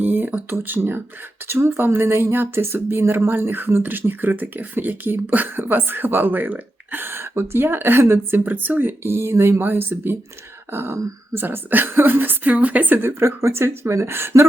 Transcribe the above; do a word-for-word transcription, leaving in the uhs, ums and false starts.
Оточення. То чому вам не найняти собі нормальних внутрішніх критиків, які б вас хвалили? От я над цим працюю і наймаю собі а, зараз співбесіди проходять в мене.